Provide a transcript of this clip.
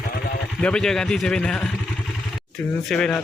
เดี๋ยวไปเจอกันที่เซเว่นนะฮะ ถึงเซเว่นแล้ว